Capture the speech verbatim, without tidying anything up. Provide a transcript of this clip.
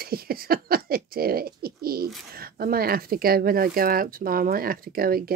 Because I do it. I might have to go when I go out tomorrow. I might have to go and get.